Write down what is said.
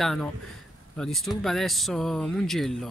Lo disturba adesso Mungiello.